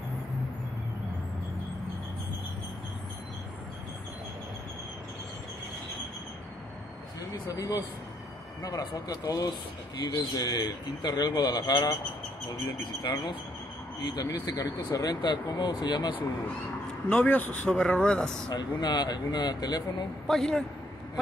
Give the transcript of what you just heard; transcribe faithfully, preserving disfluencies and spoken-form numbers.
Así es, mis amigos, un abrazote a todos aquí desde Quinta Real Guadalajara. No olviden visitarnos. Y también este carrito se renta. ¿Cómo se llama su? Novios sobre Ruedas. ¿Alguna, alguna teléfono? Página.